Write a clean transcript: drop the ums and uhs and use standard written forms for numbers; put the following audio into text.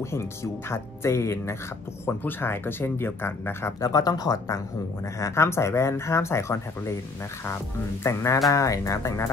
เห็นคิ้วชัดเจนนะครับทุกคนผู้ชายก็เช่นเดียวกันนะครับแล้วก็ต้องถอดต่างหูนะฮะห้ามใส่แว่นห้ามใส่คอนแทคเลนส์นะครับแต่งหน้าได้นะแต่งหน้า